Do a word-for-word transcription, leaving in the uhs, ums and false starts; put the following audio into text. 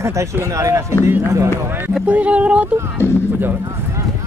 Estáis subiendo a Arena City. ¿Qué podías haber grabado tú? Pues ya ves.